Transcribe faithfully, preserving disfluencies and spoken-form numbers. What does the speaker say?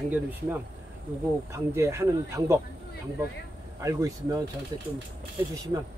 남겨주시면 요거 방제하는 방법, 방법 알고 있으면 저한테 좀 해주시면.